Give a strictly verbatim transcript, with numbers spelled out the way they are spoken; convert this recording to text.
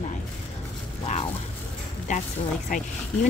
Wow, that's really exciting. Even